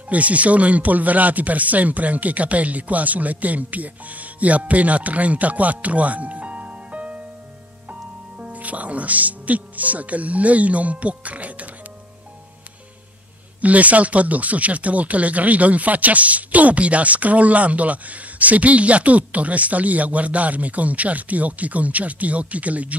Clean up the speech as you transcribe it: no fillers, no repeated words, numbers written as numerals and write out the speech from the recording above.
Le si sono impolverati per sempre anche i capelli qua sulle tempie e appena 34 anni. Mi fa una stizza che lei non può credere. Le salto addosso, certe volte le grido in faccia stupida, scrollandola. Si piglia tutto, resta lì a guardarmi con certi occhi che le giuro.